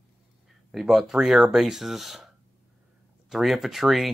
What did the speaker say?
He bought 3 air bases, 3 infantry,